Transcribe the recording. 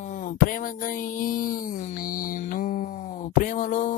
ప్రేమకై నేను ప్రేమలో.